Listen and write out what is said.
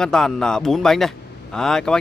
An toàn 4 bánh đây. Đấy, các bác.